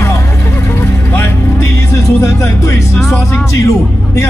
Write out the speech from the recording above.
来，第一次出山在队史刷新纪录，应该。